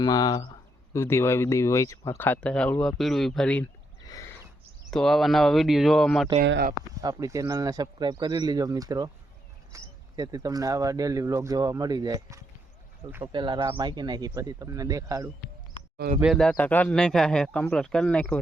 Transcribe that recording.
માં દૂધી વાવી દેવી, વચમાં ખાતર આવડું આ પીળું ભરીને. તો આવા નવા વિડીયો જોવા માટે આપણી ચેનલને સબસ્ક્રાઈબ કરી લેજો મિત્રો, જેથી તમને આવા ડેલી વ્લોગ જોવા મળી જાય. તો પહેલાં રાહ માગી નાખી, પછી તમને દેખાડું. બે દાંતા કાઢી નાખ્યા છે, કમ્પ્લીટ કરી નાખ્યું.